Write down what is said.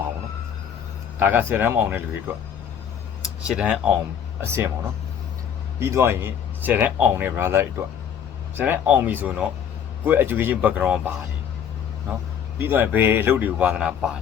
ပေါ့နော်ဒါက10တန်းအောင်တဲ့လူတွေအတွက်10တန်းအောင်အဆင့်ပေါ့နော်ပြီးသွားရင်10တန်းအောင်တဲ့ brother တွေအတွက်10တန်းအောင်ပြီဆိုရင်တော့ကိုယ့်ရဲ့ education background ပါလေနော်ပြီးသွားရင်ဘယ်အလုပ်တွေကိုဝါသနာပါ။